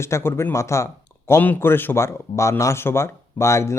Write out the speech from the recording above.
চেষ্টা করবেন মাথা কম করে শোবার বা না শোবার, বা একদিন।